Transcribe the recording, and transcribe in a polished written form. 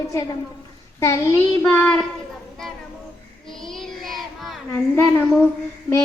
చెదము. తల్లి భారతి వందనము, నీ ఇల్లే మా నందనము.